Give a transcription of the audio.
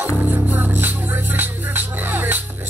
I promise you, they take a picture of it.